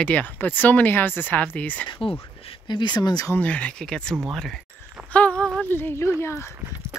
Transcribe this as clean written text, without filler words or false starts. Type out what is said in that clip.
Idea, but so many houses have these. Oh, maybe someone's home there and I could get some water. Hallelujah.